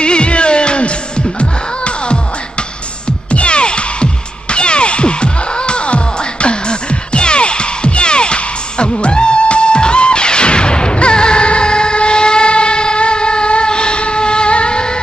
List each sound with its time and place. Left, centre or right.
0.0 s music: left
3.3 s music: left